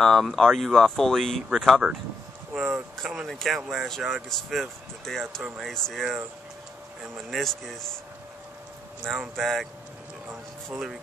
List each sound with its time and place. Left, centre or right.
0.0 s speech: centre
7.2 s speech: centre
9.1 s speech: centre